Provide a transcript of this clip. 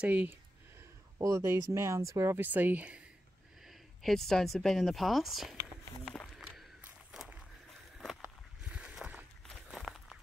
See all of these mounds where obviously headstones have been in the past.